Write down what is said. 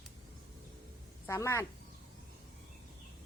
สามารถ